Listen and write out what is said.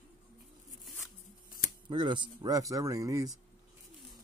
Look at this. Refs, everything in these.